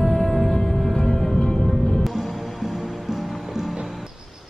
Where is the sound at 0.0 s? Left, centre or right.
Centre.